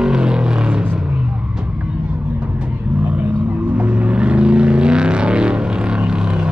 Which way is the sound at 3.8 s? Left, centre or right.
Right.